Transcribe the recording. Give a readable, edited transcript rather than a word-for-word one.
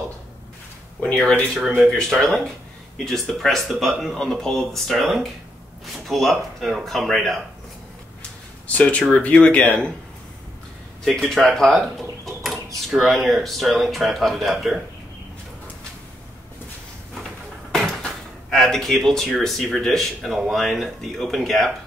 When you're ready to remove your Starlink, you just press the button on the pole of the Starlink, pull up, and it'll come right out. So to review again, take your tripod, screw on your Starlink tripod adapter, add the cable to your receiver dish and align the open gap.